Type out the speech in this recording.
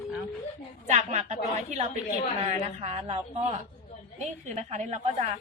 จากหมากกระตอยที่เราไปเก็บมานะคะ เราก็ นี่คือนะคะนี่เราก็จะ